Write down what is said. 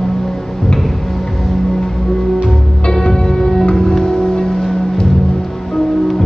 (no speech)